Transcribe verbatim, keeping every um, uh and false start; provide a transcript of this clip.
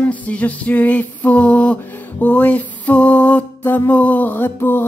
Si je suis fou, oui fou d'amour pour.